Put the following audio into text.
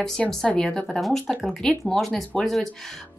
Я всем советую, потому что конкрет можно использовать.